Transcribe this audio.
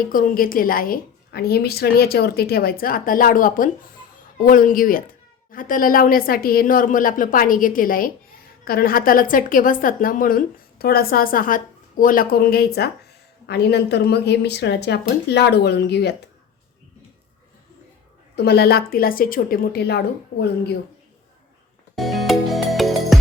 करून घेतलेलं आहे आणि हे मिश्रण याच्यावरती ठेवायचं. आता लाडू आपण वळून घेऊयात. हाताला लावण्यासाठी हे नॉर्मल आपलं पाणी घेतलेलं आहे, कारण हाताला चटके बसतात ना, म्हणून थोडासा असा हात ओला करून घ्यायचा आणि नंतर मग हे मिश्रणाचे आपण लाडू वळून घेऊयात. तुम्हाला लागतील असे छोटे मोठे लाडू वळून घेऊ.